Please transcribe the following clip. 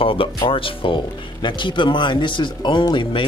Called the Archfold. Now keep in mind, this is only made